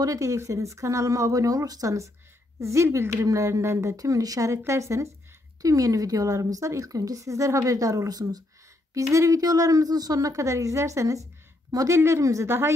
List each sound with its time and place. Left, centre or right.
0.0 s a woman's voice: right
8.9 s a woman's voice: right
12.4 s speech: right